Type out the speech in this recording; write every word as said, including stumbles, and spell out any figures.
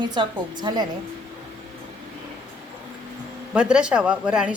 चा कोप झाल्याने भद्रश्रवा व राणी.